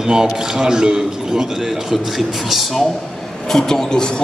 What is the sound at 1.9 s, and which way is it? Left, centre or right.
Speech, centre.